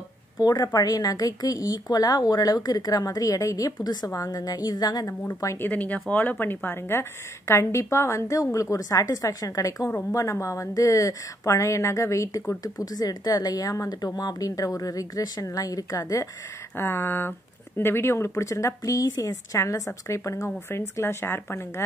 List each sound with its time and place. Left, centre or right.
0.4 s a woman's voice: left
4.1 s a woman's voice: left
5.6 s a woman's voice: left
16.7 s a woman's voice: left